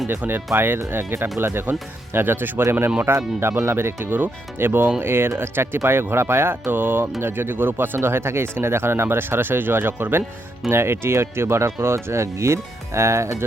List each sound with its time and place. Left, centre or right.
0.5 s speech: right
3.1 s speech: right